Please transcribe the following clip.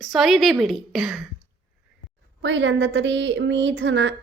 Sorry, remedy. पहिल्यांदा तरी मी इथं ना.